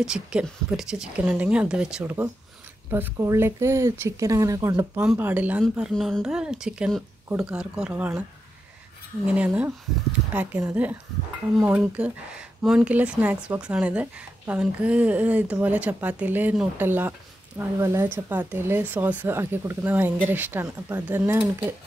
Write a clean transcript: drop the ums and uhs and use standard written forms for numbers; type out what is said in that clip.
Chicken, പൊരിച്ച chicken ഉണ്ടെങ്കിൽ അത് വെച്ച് കൊടുക്കും. അപ്പോൾ സ്കൂളിലേക്ക് ചിക്കൻ അങ്ങനെ കൊണ്ടുപോകാൻ പാടില്ല എന്ന് പറഞ്ഞുകൊണ്ട് ചിക്കൻ കൊടുക്കാറ് കുറവാണ്. ഇങ്ങനെയാണ് പാക്ക് ചെയ്യുന്നത്. അപ്പം മോനിക്കുള്ള സ്നാക്സ് ബോക്സാണിത്. അപ്പോൾ അവനക്ക് ഇതുപോലെ ചപ്പാത്തിയിൽ ന്യൂട്ടെല്ല, അതുപോലെ ചപ്പാത്തിയിൽ സോസ് ആക്കി കൊടുക്കുന്നത് ഭയങ്കര ഇഷ്ടമാണ്. അപ്പോൾ അത് തന്നെ അവനക്ക്.